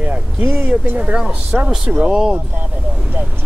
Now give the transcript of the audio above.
É aqui eu tenho que entrar no Service Road.